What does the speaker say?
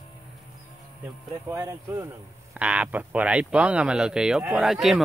¿Te fresco era el tuyo, no? Ah, pues por ahí póngame lo que yo por aquí me